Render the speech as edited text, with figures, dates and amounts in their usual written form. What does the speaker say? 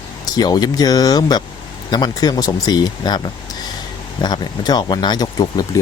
เขียวเยิ้มๆแบบน้ำมันเครื่องผสมสีนะครับ นะครับเนี่ยมันจะออกวันน้าหยกๆเหลือบๆ